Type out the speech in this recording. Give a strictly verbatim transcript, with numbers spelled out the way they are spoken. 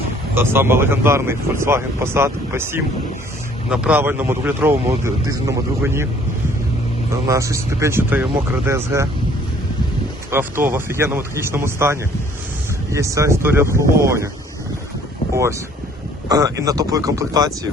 Та саме легендарний Volkswagen Passat B сім на правильному двохлітровому дизельному двигуні на шестиступенчатої мокре Д С Г. Авто в офігенному технічному стані. Є вся історія обслуговування. Ось. І на топовій комплектації.